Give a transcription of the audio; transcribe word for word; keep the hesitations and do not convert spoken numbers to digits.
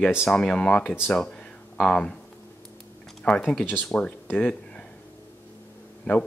Guys saw me unlock it, so um, oh, I think it just worked. Did it? Nope.